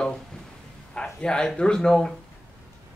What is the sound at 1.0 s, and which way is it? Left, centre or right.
Speech, centre.